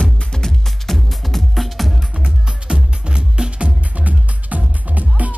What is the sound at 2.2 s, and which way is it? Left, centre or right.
Music, right.